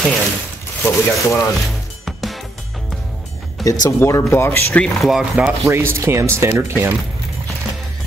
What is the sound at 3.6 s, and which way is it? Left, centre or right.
Speech, left.